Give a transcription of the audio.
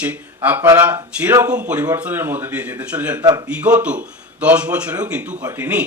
আপনারা যেরকম পরিবর্তনের মধ্যে দিয়ে যেতে চলেছেন তা বিগত 10 বছরেও কিন্তু ঘটেনি।